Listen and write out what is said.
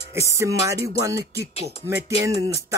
Ese marihuana y Kiko me tienen hasta.